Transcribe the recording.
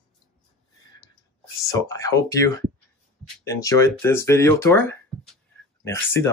So I hope you enjoyed this video tour. Merci.